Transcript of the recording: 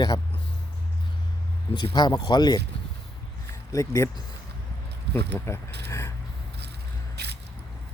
ครับ ผมสิพามาขอเลข เลขเด็ด